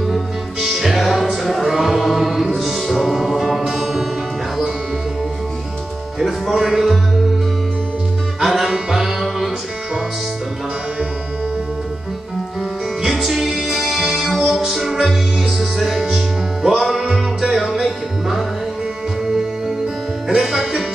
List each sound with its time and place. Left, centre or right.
0.1 s music: centre
1.6 s music: centre
6.1 s music: centre
8.4 s music: centre
13.1 s music: centre
20.2 s music: centre